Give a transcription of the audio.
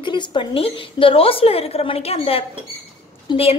Increase பண்ணி இந்த ரோஸில் இருக்கிற மணிக்கு இந்த.